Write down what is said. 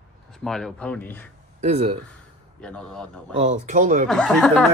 That's My Little Pony. Is it? Yeah, not mate. Oh, Connor will be keeping